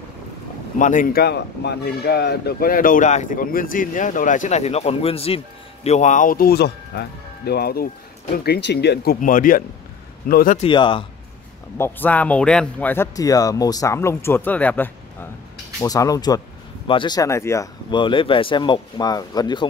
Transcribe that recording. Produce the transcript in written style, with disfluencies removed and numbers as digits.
Màn hình có đầu đài thì còn nguyên zin nhé, đầu đài chiếc này thì nó còn nguyên zin, điều hòa auto rồi. Đấy, điều hòa auto, gương kính chỉnh điện, cụp mở điện. Nội thất thì bọc da màu đen, ngoại thất thì màu xám lông chuột rất là đẹp đây. Đấy, màu xám lông chuột. Và chiếc xe này thì vừa lấy về xe mộc mà gần như không.